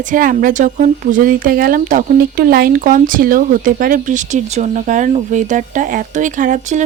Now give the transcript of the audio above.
এছাড়া আমরা যখন পুজো দিতে গেলাম তখন একটু লাইন কম ছিল, হতে পারে বৃষ্টির জন্য, কারণ ওয়েদারটা এতই খারাপ ছিল।